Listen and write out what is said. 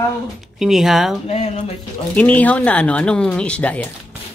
Inihaw? Ayan, may Inihaw na ano? Anong isda yan?